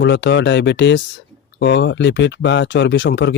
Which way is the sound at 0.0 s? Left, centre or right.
Left.